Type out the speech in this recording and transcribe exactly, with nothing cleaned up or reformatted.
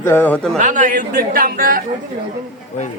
হতো না। না না, এই উদ্যোগটা আমরা।